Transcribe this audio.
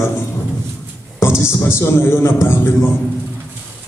Participation na yo na parlement.